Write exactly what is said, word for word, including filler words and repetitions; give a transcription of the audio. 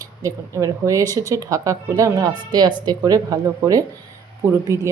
দেখুন, এবার হয়ে এসেছে। ঢাকা খুলে আমরা আস্তে আস্তে করে ভালো করে পুরো বিরিয়ানি।